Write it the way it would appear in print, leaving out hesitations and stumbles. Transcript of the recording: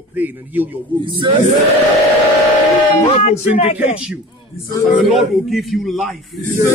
Pain and heal your wounds. The Lord will vindicate you, and the Lord will give you life.